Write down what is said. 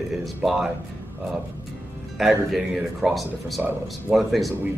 Is by aggregating it across the different silos. One of the things that we